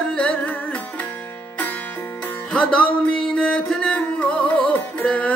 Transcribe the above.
Hadal miynetinen.